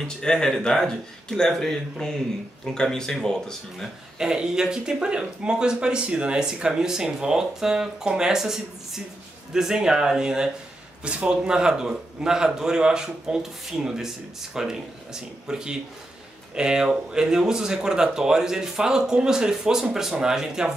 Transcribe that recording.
É realidade, que leva ele para um caminho sem volta, assim, né? É, e aqui tem uma coisa parecida, né? Esse caminho sem volta começa a se desenhar ali, né? Você falou do narrador. O narrador eu acho o ponto fino desse quadrinho, assim, porque ele usa os recordatórios, ele fala como se ele fosse um personagem, ele tem a